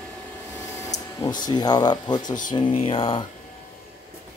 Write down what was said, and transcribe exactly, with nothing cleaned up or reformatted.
We'll see how that puts us in the uh,